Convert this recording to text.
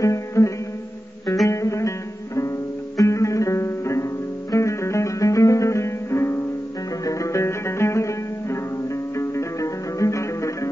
(no speech)